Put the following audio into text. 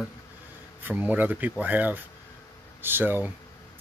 From what other people have. So.